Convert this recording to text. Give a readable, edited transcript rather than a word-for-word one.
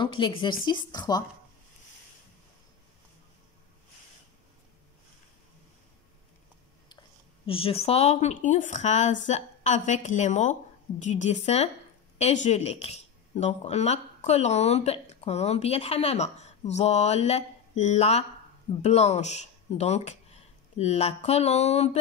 Donc l'exercice 3. Je forme une phrase avec les mots du dessin et je l'écris. Donc on a colombe, colombe هي الحمامة, vole la blanche. Donc la colombe.